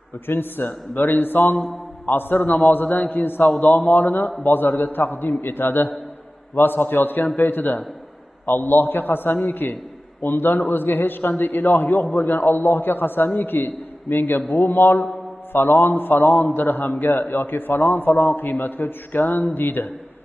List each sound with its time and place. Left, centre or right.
0.3 s a man's voice: left
2.4 s a man's voice: left
2.7 s a man's voice: left